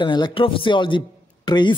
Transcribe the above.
Electrophysiology trace.